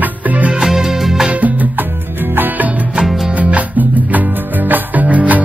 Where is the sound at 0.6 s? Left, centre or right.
Centre.